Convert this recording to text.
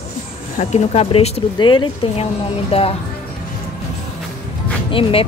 Aqui no cabresto dele tem o nome da Emé.